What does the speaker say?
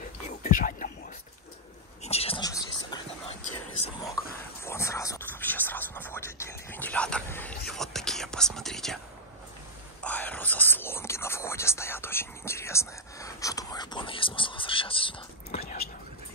И убежать на мост. Интересно, что здесь закрыто на отдельный замок. Вон сразу, тут вообще сразу на входе отдельный вентилятор. И вот такие, посмотрите, аэрозаслонки на входе стоят, очень интересные. Что думаешь, Бона, есть смысл возвращаться сюда? Конечно.